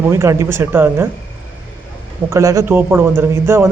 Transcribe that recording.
பூமி கண்டிப்பாக செட் ஆகுங்க. 3/4 ஏக்கர் தோப்போடு வந்துடுங்க. இதை வந்து.